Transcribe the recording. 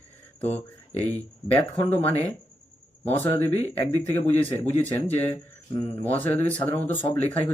তো এই ব্যাতখণ্ড মানে মহাশ্বেতা দেবী একদিক থেকে বুঝিয়েছেন যে মহাশ্বেতা দেবীর সাধারণত সব লেখাই।